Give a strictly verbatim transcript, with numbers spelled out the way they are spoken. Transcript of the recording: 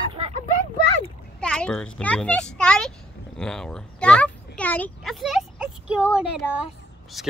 A big bug. Daddy, Bird's been doing this Daddy, an hour. Yeah. Daddy, the fish is scared at us. Scared.